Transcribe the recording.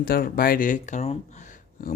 তার বাইরে, কারণ।